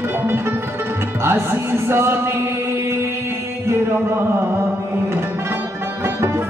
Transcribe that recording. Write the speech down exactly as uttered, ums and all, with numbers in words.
عزیزان گرامی.